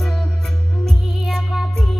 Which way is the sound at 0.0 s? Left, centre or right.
Centre.